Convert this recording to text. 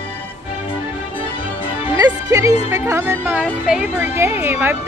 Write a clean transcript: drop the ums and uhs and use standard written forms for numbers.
Miss Kitty's becoming my favorite game. I've